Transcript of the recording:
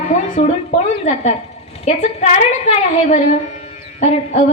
सोडून पळून जातात. याचं कारण काय आहे बरं? कारण.